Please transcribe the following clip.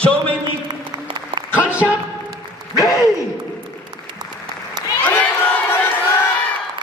正面に感謝礼。